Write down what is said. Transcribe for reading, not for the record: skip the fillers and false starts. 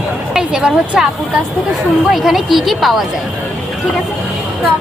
এবার হচ্ছে আপুর কাছ থেকে শুনবো এখানে কি কি পাওয়া যায়, ঠিক আছে? তো।